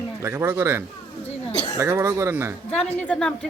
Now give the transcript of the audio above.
লেখাপড়া করেন? জি না। লেখাপড়াও করেন না? জানি নিজের নাম ঠিক।